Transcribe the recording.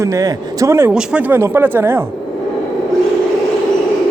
좋네. 저번에 50%만 너무 빨랐잖아요.